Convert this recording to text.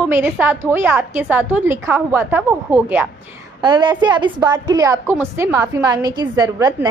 मेरे साथ हो या आपके साथ हो, लिखा हुआ था वो हो गया। वैसे अब इस बात के लिए आपको मुझसे माफ़ी मांगने की ज़रूरत नहीं।